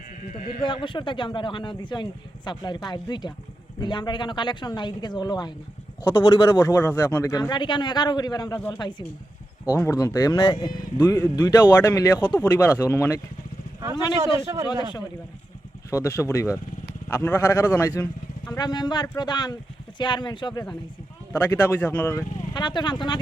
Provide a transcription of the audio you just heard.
কিন্তু দীর্ঘ এক বছর থেকে আমরা ওখানে দিছেন সাপ্লাই পাইপ দুইটা দিলে আমরা এখানে কালেকশন নাই, এদিকে জলও আয় না। কত পরিবারে বসবাস আছে আপনার এখানে? আমরা এখানে 11 পরিবার আমরা জল পাইছি না। কখন পর্যন্ত এমনি দুইটা ওয়ার্ডে মিলিয়ে কত পরিবার আছে অনুমানিক? আনুমানিক সদস্য পরিবার আছে। সদস্য পরিবার। আপনারা কারা কারা জানাইছেন? আমরা মেম্বার, প্রধান, চেয়ারম্যান সবরে জানাইছি। তারা কিতা কইছে আপনারা? তারা তো সান্ত্বনা।